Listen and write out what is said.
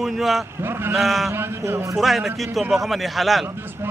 Kunywa na kufurahi na kitu ambao kama ni halal.